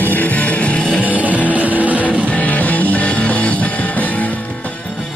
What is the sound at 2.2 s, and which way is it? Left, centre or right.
Music, left.